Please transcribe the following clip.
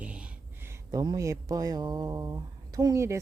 너무 예뻐요. 통일의.